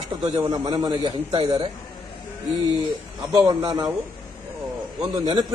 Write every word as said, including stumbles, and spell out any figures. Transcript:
ರಾಷ್ಟ್ರಧ್ವಜವನ್ನು ಮನೆ ಮನೆಗೆ ಹಂಚ್ತಾ ಇದ್ದಾರೆ. ಈ ಹಬ್ಬವನ್ನ ನಾವು ಒಂದು ನೆನಪಿನ.